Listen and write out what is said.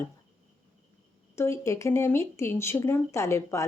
তো এখানে আমি 300 গ্রাম তালের পাল্প।